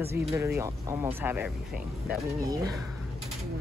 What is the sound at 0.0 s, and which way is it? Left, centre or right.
Speech, centre.